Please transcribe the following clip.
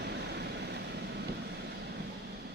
(no speech)